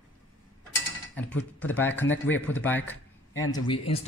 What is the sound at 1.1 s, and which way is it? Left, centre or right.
Speech, centre.